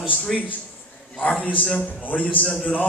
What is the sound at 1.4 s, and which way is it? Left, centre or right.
Speech, left.